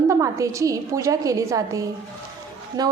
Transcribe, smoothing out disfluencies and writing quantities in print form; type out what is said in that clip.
मातेची पूजा केली जाते.